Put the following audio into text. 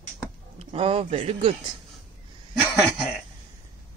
Oh, very good.